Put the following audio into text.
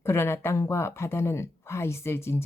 그러나 땅과 바다는 화 있을진저.